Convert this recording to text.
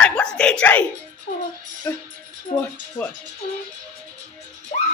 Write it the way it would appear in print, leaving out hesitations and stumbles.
What's DJ? What? What?